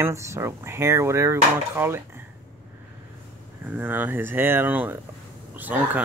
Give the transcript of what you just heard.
Or hair, whatever you want to call it. And then on his head, I don't know, some kind.